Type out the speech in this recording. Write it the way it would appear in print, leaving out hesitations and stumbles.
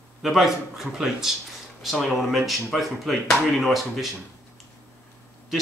They're both complete. Something I want to mention, both complete, really nice condition.